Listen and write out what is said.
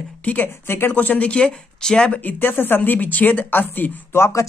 ठीक है, second question देखिए, चैब इत्यस्य संधि विच्छेद अस्ति। तो आपका